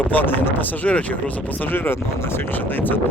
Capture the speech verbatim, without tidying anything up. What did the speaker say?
Обладнання на пасажира чи грузопасажира, але на сьогоднішній день це.